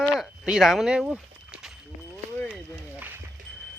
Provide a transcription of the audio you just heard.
ตีถางมันเนี่ยอู้ โอ้ยเบิ่งนี่ครับ